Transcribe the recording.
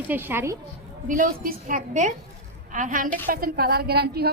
Sari, blouse piece থাকবে আর 100% colour guarantee.